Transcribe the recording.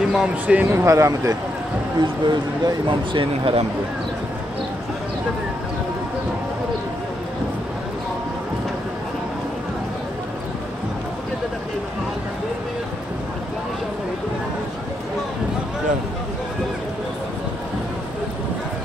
İmam Hüseyin'in hərəmidir. Üzbəüzündə İmam Hüseyinin hərəmidir. Gəl.